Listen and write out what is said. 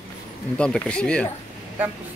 Ну там-то красивее. Там.